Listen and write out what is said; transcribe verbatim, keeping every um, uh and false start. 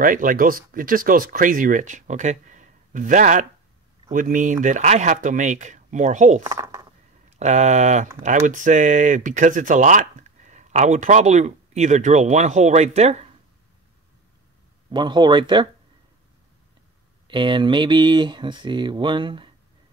Right? Like goes, it just goes crazy rich, okay? That would mean that I have to make more holes. Uh, I would say because it's a lot, I would probably either drill one hole right there, one hole right there, and maybe, let's see, one,